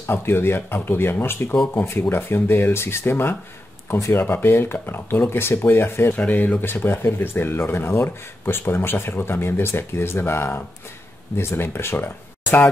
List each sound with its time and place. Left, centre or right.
0.0 s speech: left